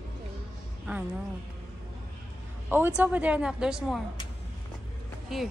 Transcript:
I know. Oh, it's over there, Nak. There's more. Here.